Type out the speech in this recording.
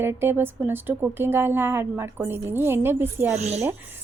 2 table ಸ್ಪೂನಷ್ಟು cooking ಆಯಿಲ್ನ add ಮಾಡ್ಕೊಂಡಿದ್ದೀನಿ. ಎಣ್ಣೆ ಬಿಸಿ ಆದಮೇಲೆ.